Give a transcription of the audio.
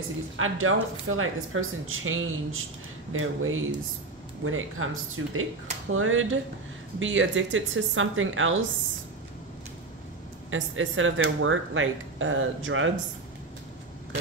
I don't feel like this person changed their ways when it comes to, they could be addicted to something else instead of their work, like drugs.